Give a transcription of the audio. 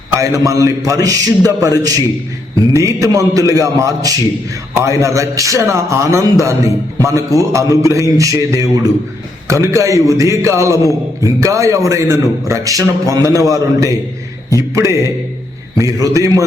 ఆయన మనల్ని పరిశుద్ధపరిచి నీతిమంతులుగా మార్చి ఆయన రక్షణ ఆనందాన్ని మనకు అనుగ్రహించే దేవుడు. కనుక ఈ ఉదయకాలము ఇంకా ఎవరైనాను రక్షణ పొందని వారుంటే ఇప్పుడే మీ హృదయం.